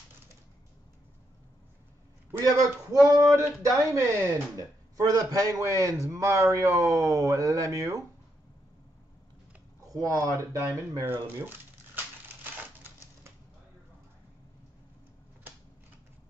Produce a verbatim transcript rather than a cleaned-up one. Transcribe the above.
We have a quad diamond for the Penguins, Mario Lemieux. Quad diamond, Mario Lemieux.